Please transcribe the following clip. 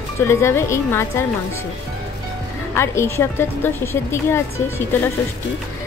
চলে যাবে এই মাছ আর মাংসে। আর এই সপ্তাহে তো শেষের দিকে আছে শীতলা ষষ্ঠী।